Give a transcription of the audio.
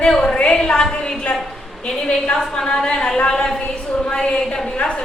ஒரே லாக்கு வீட்டில், any weight loss பண்ணாத, நல்லா இல்லை, ஃபேஸ் ஒரு மாதிரி ஆயிட்டு அப்படிலாம்.